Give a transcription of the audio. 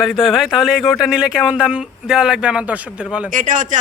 হৃদয় ভাই, তাহলে এই গরুটা নিলে কেমন দাম দেওয়া লাগবে আমার দর্শকদের বলেন? এটা হচ্ছে।